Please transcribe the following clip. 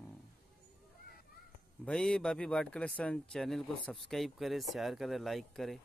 भाई Bapi bird collection channel को subscribe करें, शेयर करें, लाइक करें।